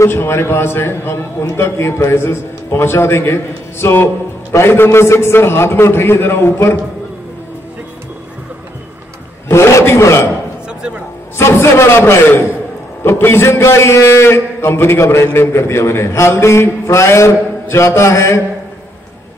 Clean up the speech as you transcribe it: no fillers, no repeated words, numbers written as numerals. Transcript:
कुछ हमारे पास है, हम उन तक ये प्राइजेस पहुंचा देंगे। सो prize number 6 sir, हाथ में उठाइए जरा ऊपर, बहुत ही बड़ा, सबसे बड़ा प्राइज। तो पीजन का ये कंपनी का ब्रांड नेम कर दिया मैंने, हेल्दी फ्रायर जाता है।